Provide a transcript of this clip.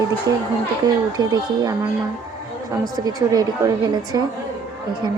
এদিকে ঘুম থেকে উঠে দেখি আমার মা সমস্ত কিছু রেডি করে ফেলেছে। এখানে।